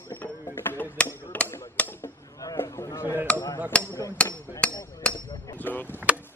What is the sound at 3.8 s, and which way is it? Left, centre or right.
Hammer, left.